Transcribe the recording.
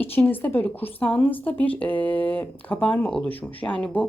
İçinizde böyle kursağınızda bir kabarma oluşmuş. Yani bu.